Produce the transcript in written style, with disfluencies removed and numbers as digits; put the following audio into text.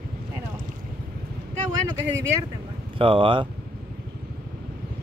Pero qué bueno que se divierten, va. Cabal.